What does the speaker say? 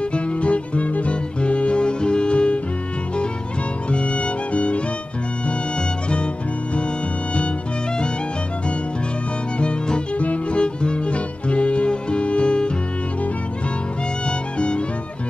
(no speech)